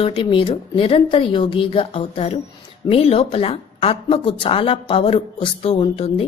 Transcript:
తోటి మీరు నిరంతర యోగిగా అవుతారు. మీ లోపల ఆత్మకు చాలా పవరు వస్తూ ఉంటుంది.